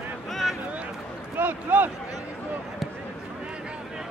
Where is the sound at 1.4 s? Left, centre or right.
Right.